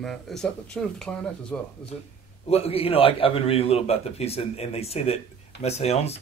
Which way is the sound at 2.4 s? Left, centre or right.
Left.